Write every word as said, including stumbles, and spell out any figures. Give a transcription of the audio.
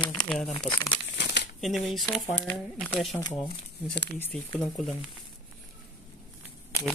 Ilalampasan. Anyway, so far, impression ko, yung sa tasty, kulang-kulang.